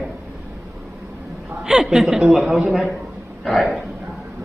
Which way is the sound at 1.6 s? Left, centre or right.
Centre.